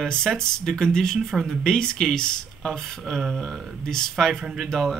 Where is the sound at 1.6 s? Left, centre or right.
Centre.